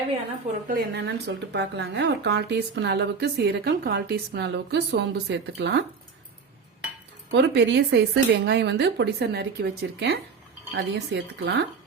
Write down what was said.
தேவையான பொருட்கள் என்னென்னு சொல்லிட்டு பார்க்கலாங்க. ஒரு 1/4 டீஸ்பூன் அளவுக்கு சீரகம், 1/4 டீஸ்பூன் அளவுக்கு சோம்பு சேர்த்துக்கலாம். ஒரு பெரிய சைஸு வெங்காயம் வந்து பொடிசா நறுக்கி வச்சிருக்கேன், அதையும் சேர்த்துக்கலாம்.